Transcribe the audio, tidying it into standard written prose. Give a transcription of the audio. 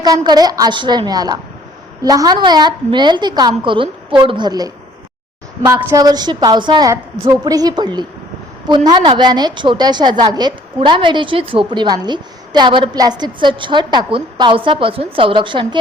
नातेवाईकांकडे आश्रय मिळाला. लहान वयात मिळेल ते काम करून पोट भरले. मागच्या वर्षी पावसाळ्यात झोपडीही पडली. पुन्हा नव्याने छोट्याशा जागेत कुडामेडीची झोपडी बांधली. त्यावर प्लॅस्टिकचं छत टाकून पावसापासून संरक्षण केलं.